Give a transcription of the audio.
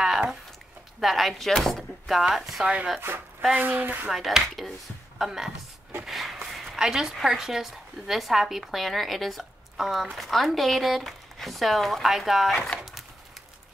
That I just got. Sorry about the banging, my desk is a mess. I just purchased this Happy Planner. It is undated, so I got